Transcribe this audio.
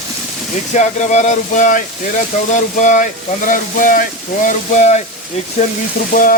111, 12 रुपये, 13, 14 रुपये, 15 रुपये, 16 रुपये, 120 रुपये.